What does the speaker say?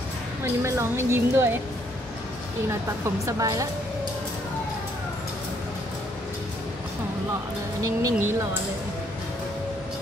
วันนี้ไม่ร้องยิ้มด้วย อีกหน่อยตัดผมสบายแล้ว โหหล่อเลย นิ่งๆนี้หล่อเลย